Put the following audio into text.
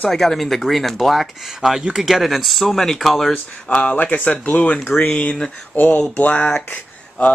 So I got him in the green and black. You could get it in so many colors. Like I said, blue and green, all black.